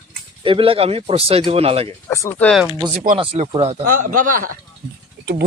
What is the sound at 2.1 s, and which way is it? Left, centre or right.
Speech, centre.